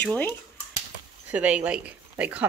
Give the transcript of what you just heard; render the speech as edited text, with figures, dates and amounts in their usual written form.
So they come.